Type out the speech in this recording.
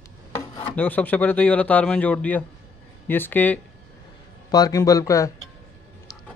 देखो सबसे पहले तो ये वाला तार मैंने जोड़ दिया, ये इसके पार्किंग बल्ब का है।